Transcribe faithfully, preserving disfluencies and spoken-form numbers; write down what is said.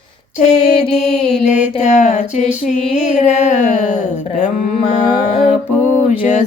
छेदिले त्याचे शिर, ब्रह्मा पूज.